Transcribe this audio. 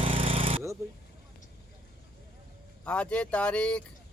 આજે તારીખ